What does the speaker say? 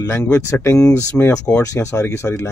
Language settings में of course यहाँ सारी की सारी।